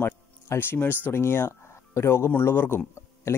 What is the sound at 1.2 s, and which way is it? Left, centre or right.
Speech, left.